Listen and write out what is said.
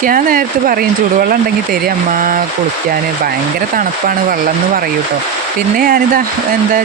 നേരത്ത് പറയും ചൂടുവെള്ളം ഉണ്ടെങ്കിൽ തരി അമ്മ കുളിക്കാൻ, ഭയങ്കര തണുപ്പാണ് വെള്ളം എന്ന് പറയും കേട്ടോ. പിന്നെ ഞാനിതാ എന്താ.